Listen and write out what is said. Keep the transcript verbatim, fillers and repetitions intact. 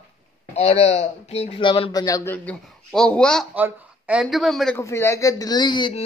और Kings eleven Punjab के वो हुआ। और एंड में मेरे को फील आया कि दिल्ली जीतने।